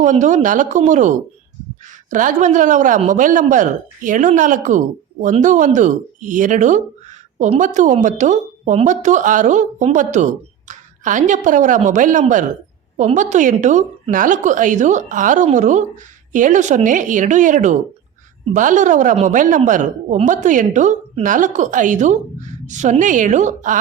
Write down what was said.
143. ರಾಘವೇಂದ್ರರವರ mobile number 7411299969. ಆಂಜಪ್ಪರವರ mobile number 9845637022. ಬಾಲುರವರ mobile number 984507.